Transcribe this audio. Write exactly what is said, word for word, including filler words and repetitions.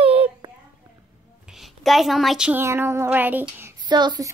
You guys know my channel already, so subscribe.